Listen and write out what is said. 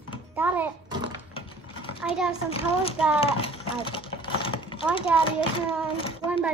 Got it. All right, Dad, so how is that? All right, Dad, your turn. One by.